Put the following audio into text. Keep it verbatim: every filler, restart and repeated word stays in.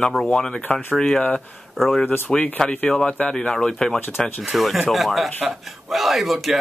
Number one in the country uh, earlier this week. How do you feel about that? Do you not really pay much attention to it until March? Well, I look at